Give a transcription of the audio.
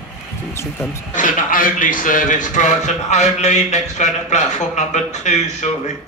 Brighton only service, Brighton only, next train at platform number 2 shortly.